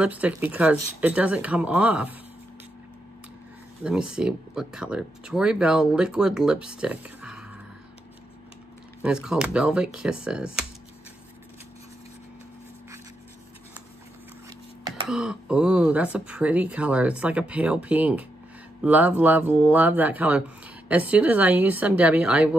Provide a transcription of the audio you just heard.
Lipstick because it doesn't come off. Let me see what color. Toribelle liquid lipstick. And it's called Velvet Kisses. Oh, that's a pretty color. It's like a pale pink. Love, love, love that color. As soon as I use some, Debbie, I will.